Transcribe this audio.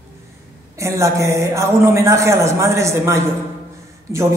En la que hago un homenaje a las Madres de Mayo.